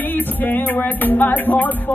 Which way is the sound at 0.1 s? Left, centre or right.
Left.